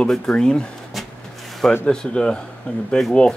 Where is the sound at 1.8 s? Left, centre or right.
Centre.